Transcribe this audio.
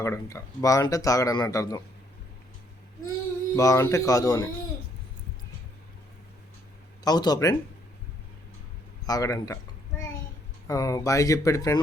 తాగడంట. బా అంటే తాగడన్నట్టు అర్థం, బా అంటే కాదు అని. తాగుతావా ఫ్రెండ్? తాగడంట. బాయ్ చెప్పాడు ఫ్రెండ్.